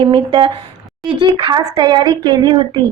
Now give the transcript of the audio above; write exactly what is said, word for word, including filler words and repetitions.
निमित्त तिची खास तयारी केली होती.